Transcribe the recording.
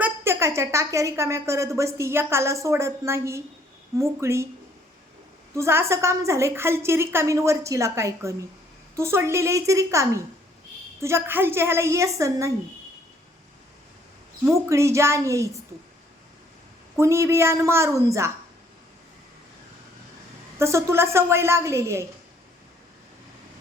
प्रत्येकाच्या टाक्या रिकाम्या करत बसती, एकाला सोडत नाही मोकळी. तुझं असं काम झालंय, खालची रिकामी न वरचीला काय कमी. तू सोडलेलीच रिकामी, तुझ्या खालच्या ह्याला येसन नाही. मोकळी जान येईच तू, कुणी बियान मारून जा, तसं तुला सवय लागलेली आहे.